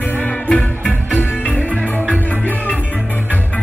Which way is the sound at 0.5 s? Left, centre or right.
Left.